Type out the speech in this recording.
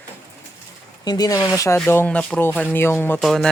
Hindi naman masyadong napruhan yung motor.